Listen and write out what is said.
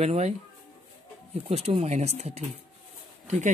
Y equals to -30, ठीक है।